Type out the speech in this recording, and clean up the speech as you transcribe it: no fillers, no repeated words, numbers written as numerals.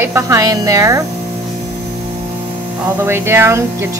Right behind there, all the way down, get